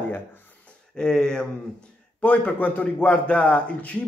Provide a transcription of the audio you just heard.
Poi per quanto riguarda il cibo,